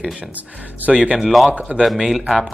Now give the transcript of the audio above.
So you can lock the Mail app.